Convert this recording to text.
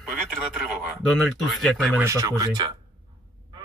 Повітряна тривога. Дональд Туск як на мене похожий. Найближче укриття.